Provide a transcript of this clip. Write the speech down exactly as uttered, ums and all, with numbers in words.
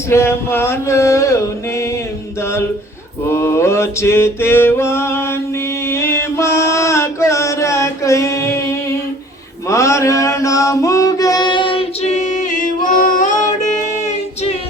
శ్రమలు నిందలు ఓర్చితివని మా కొరకై మరణము గెలిచి ఓడించి.